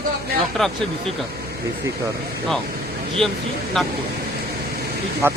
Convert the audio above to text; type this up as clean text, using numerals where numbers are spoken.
Doctor अक्षय भिसीकर. भिसीकर. हो, GMC Nagpur. आता.